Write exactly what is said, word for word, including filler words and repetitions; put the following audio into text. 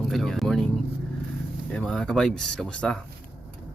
Ganyan. Good morning. Eh, mga ka-vibes, kamusta?